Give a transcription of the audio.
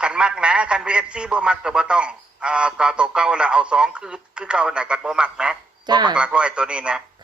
คันมักนะคัน FC บ่มักก็บ่ต้องก็ตัวเก่าละเอาสองคือเก่าน่ะกันบ่มักนะบ่มักหลักร้อยตัวนี้นะ